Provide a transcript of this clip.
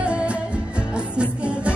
Así es que.